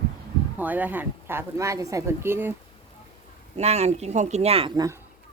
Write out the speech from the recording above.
หอยไว้หั่นถ้าเพิ่นมาจะใส่เพิ่นกิน นั่งอันกินของกินยากนะ